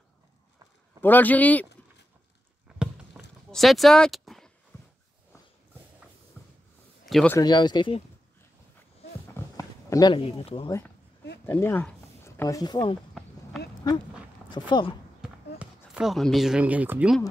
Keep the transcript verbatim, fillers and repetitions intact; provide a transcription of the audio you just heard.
Pour l'Algérie. sept cinq. Tu penses que l'Algérie va se qualifier? T'aimes bien l'Algérie, toi, ouais. T'aimes bien. T'en as fort, hein. Hein? Ils sont forts, hein. Ils sont forts, hein. Mais ils ont jamais gagné la Coupe du Monde.